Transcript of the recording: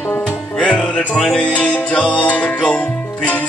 With a $20 gold piece.